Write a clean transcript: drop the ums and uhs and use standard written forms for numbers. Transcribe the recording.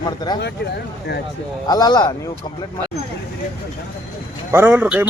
ಮಾಡ್ತೀರಾ? ಅಲ್ಲ ಅಲ್ಲ, ನೀವು ಕಂಪ್ಲೇಂಟ್ ಮಾಡಿ. ಬರೋಲ್ರು ಕೈ.